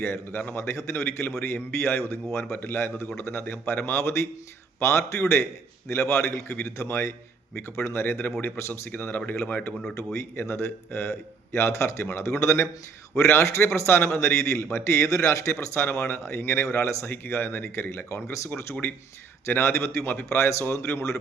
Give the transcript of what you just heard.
കാരണം അദ്ദേഹത്തിന് ഒരിക്കലും ഒരു MP ആയി ഒതുങ്ങുവാൻ പറ്റില്ല എന്നതുകൊണ്ട് തന്നെ അദ്ദേഹം പരമാവധി പാർട്ടിയുടെ നിലപാടുകൾക്ക് വിരുദ്ധമായി മിക്കപ്പോഴും നരേന്ദ്രമോദിയെ പ്രശംസിക്കുന്ന നടപടികളുമായിട്ട് മുന്നോട്ട് പോയി എന്നത് യാഥാർത്ഥ്യമാണ്. അതുകൊണ്ട് തന്നെ ഒരു രാഷ്ട്രീയ പ്രസ്ഥാനം എന്ന രീതിയിൽ മറ്റേതൊരു രാഷ്ട്രീയ പ്രസ്ഥാനമാണ് ഇങ്ങനെ ഒരാളെ സഹിക്കുക എന്ന് എനിക്കറിയില്ല. കോൺഗ്രസ് കുറച്ചുകൂടി ജനാധിപത്യവും അഭിപ്രായ സ്വാതന്ത്ര്യവുമുള്ളൊരു